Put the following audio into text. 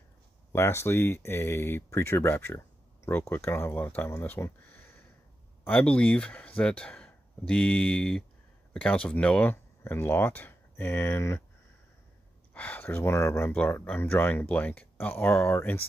Lastly, a pretrib rapture. Real quick, I don't have a lot of time on this one. I believe that the accounts of Noah and Lot, and there's one other I'm drawing a blank, are our